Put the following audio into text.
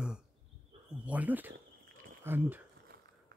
Walnut and.